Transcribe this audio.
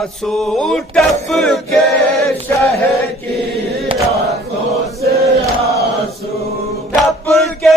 आंसू टपके शह की आंखों से आंसू टपके।